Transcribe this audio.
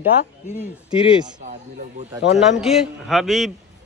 এটা 30। তোমার নাম কি? হাবিব।